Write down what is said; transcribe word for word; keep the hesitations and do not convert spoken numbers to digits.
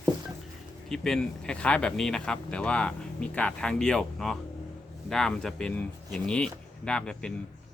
ที่เป็นคล้ายๆแบบนี้นะครับ แต่ว่ามีกาดทางเดียวเนาะ ด้ามจะเป็นอย่างนี้ ด้ามจะเป็น